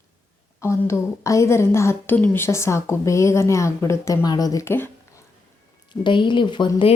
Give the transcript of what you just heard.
ಒಂದು 5ರಿಂದ 10 ನಿಮಿಷ ಸಾಕು, ಬೇಗನೆ ಆಗಿಬಿಡುತ್ತೆ ಮಾಡೋದಕ್ಕೆ. ಡೈಲಿ ಒಂದೇ.